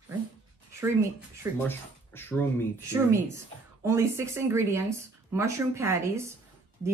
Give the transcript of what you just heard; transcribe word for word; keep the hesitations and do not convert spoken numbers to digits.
Right? Shroom meat. Shroom, Mush, shroom meat. Shroom meats. Only six ingredients, mushroom patties.